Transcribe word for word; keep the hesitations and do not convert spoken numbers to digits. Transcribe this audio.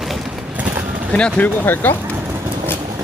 그냥 들고 갈까?